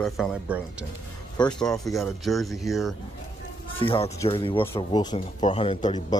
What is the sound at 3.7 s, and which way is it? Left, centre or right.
A man's voice, centre.